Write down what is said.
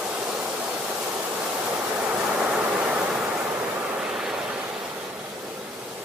(no speech)